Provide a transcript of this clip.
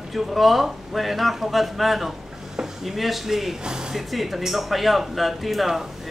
ג'וברו ואינה חובת מנו. אם יש לי ציצית, אני לא חייב להטיל לה.